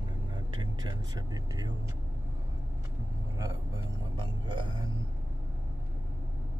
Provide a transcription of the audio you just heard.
Tingnan natin dyan sa video. Wala bang mabanggaan?